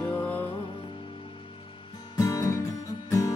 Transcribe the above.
Yo.